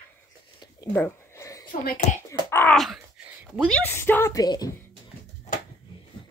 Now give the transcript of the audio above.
Bro. Ah! Will you stop it?